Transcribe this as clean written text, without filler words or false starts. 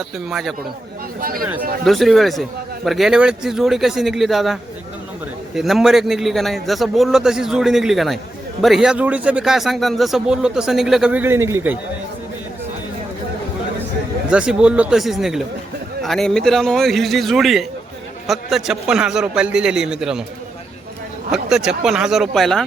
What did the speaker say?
तुम्ही माझ्याकडून दुसरी वेळेस आहे. बरं, गेल्या वेळेसची जोडी कशी निघली दादा? ते नंबर एक निघली का नाही? जसं बोललो तशीच जोडी निघली का नाही? बरं, ह्या जोडीचं बी काय सांगता? जसं बोललो तसं निघलं का वेगळी निघली काही? जशी बोललो तशीच निघलं. आणि मित्रांनो, ही जी जोडी आहे फक्त 56,000 रुपयाला दिलेली आहे मित्रांनो, फक्त 56,000 रुपयाला.